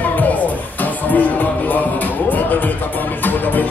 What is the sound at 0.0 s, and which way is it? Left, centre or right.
Music, left.